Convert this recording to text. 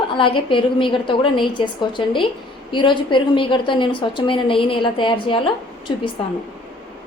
అలాగే పెరుగు మీగడతో కూడా నెయ్యి చేసుకోవచ్చండి. ఈరోజు పెరుగు మీగడతో నేను స్వచ్ఛమైన నెయ్యిని ఎలా తయారు చేయాలో చూపిస్తాను.